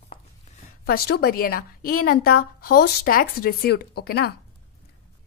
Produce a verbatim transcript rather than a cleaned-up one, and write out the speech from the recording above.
First ಬರೆಯೋಣ ಏನಂತ, house tax received, ಓಕೆನಾ.